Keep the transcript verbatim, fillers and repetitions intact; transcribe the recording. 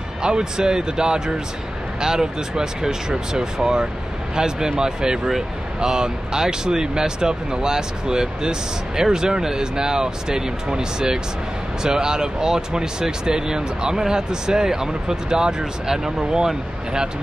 I would say the Dodgers, out of this West Coast trip so far, has been my favorite. Um, I actually messed up in the last clip. This Arizona is now Stadium twenty-six. So out of all twenty-six stadiums, I'm gonna have to say I'm gonna put the Dodgers at number one and have to